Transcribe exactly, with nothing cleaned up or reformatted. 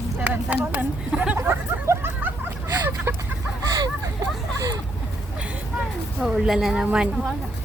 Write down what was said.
Tarantantan. Uulan na naman.